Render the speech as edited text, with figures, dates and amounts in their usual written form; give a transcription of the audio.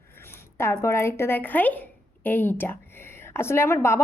তারপর আরেকটা দেখাই, এইটা আসলে আমার বাবা।